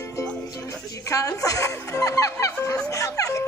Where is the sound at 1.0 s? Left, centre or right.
Left.